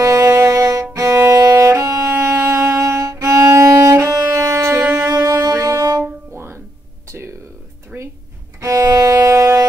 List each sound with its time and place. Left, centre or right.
0.0 s music: right
0.9 s violin: right
3.8 s music: right
5.0 s music: right
7.9 s drawer open or close: centre
8.5 s music: right